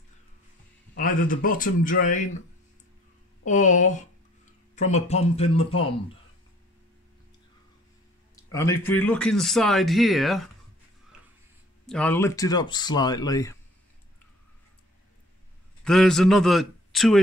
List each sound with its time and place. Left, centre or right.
0.9 s a man's voice: left
3.4 s a man's voice: left
8.5 s a man's voice: centre
11.8 s speech: centre
15.8 s a man's voice: centre